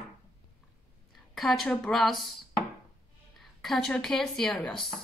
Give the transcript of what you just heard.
Culture Bros, Culture K series.